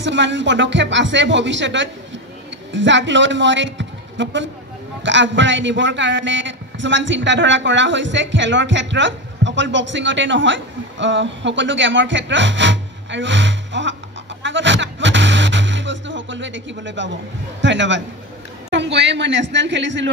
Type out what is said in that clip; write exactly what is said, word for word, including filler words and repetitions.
কিছুমান পদক্ষেপ আছে ভৱিষ্যতত, যাক লৈ মই নতুন আগবঢ়াই নিবৰ কাৰণে কিছুমান চিন্তাধাৰা কৰা হৈছে খেলৰ ক্ষেত্ৰত, অকল বক্সিঙতে নহয়, সকলো গেমৰ ক্ষেত্ৰত। আৰু অহা অনাগত টাইমত এইখিনি বস্তু সকলোৱে দেখিবলৈ পাব। ধন্যবাদ। প্ৰথম গৈয়ে মই নেশ্যনেল খেলিছিলোঁ।